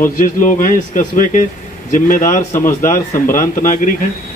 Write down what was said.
मुअज़्ज़िज़ लोग हैं, इस कस्बे के जिम्मेदार, समझदार, संभ्रांत नागरिक हैं।